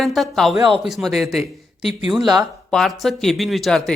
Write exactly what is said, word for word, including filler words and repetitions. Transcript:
काव्या ऑफिसमध्ये येते. ती पिऊनला पार्थचं केबिन विचारते.